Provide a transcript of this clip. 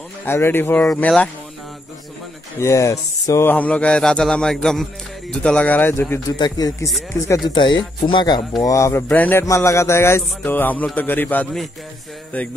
Are ready for Mela? Yes. सो हम लोग का राजा लामा एकदम जूता लगा रहा है, जो कि जूता किसका जूता है ये? पुमा का। बाप रे, ब्रांडेड माल लगाता है गाइस। तो हम लोग तो गरीब आदमी, तो एकदम।